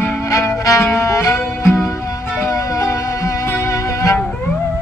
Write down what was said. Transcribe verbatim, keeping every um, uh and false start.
(no speech)